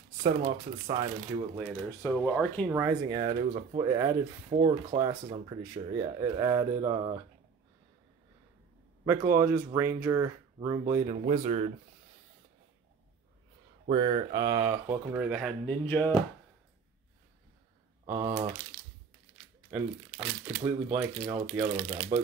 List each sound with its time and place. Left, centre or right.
0.2 s speech: right
1.9 s speech: centre
2.7 s speech: centre
9.0 s speech: centre
11.2 s speech: right
13.8 s speech: right; by 16.2 s centre
18.0 s speech: centre
19.7 s speech: centre
22.1 s speech: right